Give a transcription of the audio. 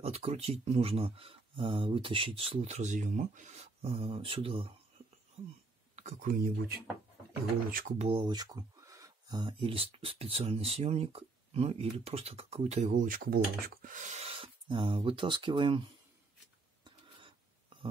Открутить нужно, вытащить слот разъема. Сюда какую-нибудь иголочку, булавочку или специальный съемник, ну или просто какую-то иголочку, булавочку. Вытаскиваем.